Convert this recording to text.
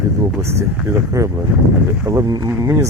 Від області відокремлено. Але мені